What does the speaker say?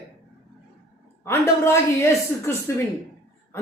ஆண்டவராகிய இயேசு கிறிஸ்துவின்.